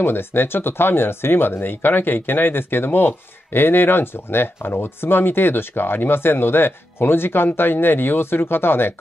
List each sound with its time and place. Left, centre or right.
0.0 s speech: left